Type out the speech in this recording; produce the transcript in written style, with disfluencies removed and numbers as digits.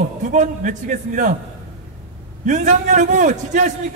두 번 외치겠습니다. 윤석열 후보 지지하십니까?